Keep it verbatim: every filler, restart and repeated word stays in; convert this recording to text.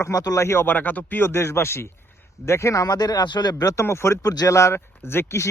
রহমতুল্লাহি ওবারাকাতু। প্রিয় দেশবাসী, দেখেন আমাদের আসলে বৃহত্তম ফরিদপুর জেলার যে কৃষি।